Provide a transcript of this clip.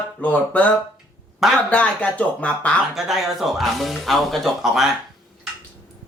โหลดปุ๊บ ปั๊บได้กระจกมาปั๊บ มันก็ได้กระจกอ่ะมึงเอากระจกออกมา